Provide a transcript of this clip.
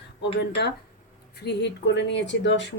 ওভেনটা free hit করে নিয়েছি 10।